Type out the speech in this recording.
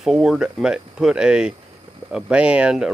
Ford put a band, a